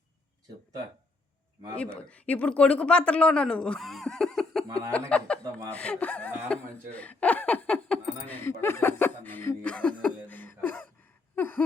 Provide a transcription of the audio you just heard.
చెప్తా. ఇప్పుడు కొడుకు పాత్రలో ఉన్నావు నువ్వు. మా నాన్నకి చెప్తా మాట్లాడు. మా నాన్న మంచోడు. నాన్న, నేను పడవ చేస్తాను, నీకు ఇబ్బంది లేదు, నీకు.